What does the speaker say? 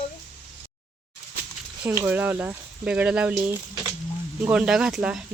हिंगोळ लावला, बेगड लावली, गोंडा घातला.